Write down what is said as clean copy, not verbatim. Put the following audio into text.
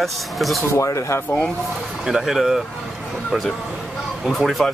Because this was wired at half ohm, and I hit a, what is it, 145.